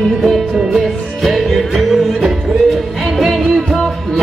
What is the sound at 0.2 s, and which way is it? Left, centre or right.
Music, centre.